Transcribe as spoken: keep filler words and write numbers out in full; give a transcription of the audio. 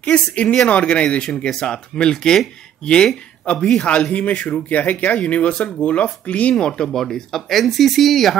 किस Indian organisation के साथ मिलके ये अभी हाल ही में शुरू किया है क्या? Universal goal of clean water bodies. अब N C C यहां।